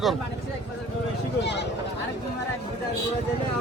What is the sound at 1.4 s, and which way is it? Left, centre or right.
Speech, left.